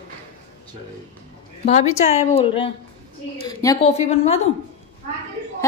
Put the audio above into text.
भाभी चाय बोल रहे हैं, यहाँ कॉफी बनवा दूं?